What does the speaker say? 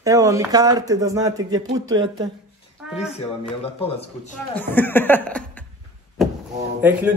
Evo vam i karte da znate gdje putujete. Prisjela mi, jel da polaz kući? Ljudi.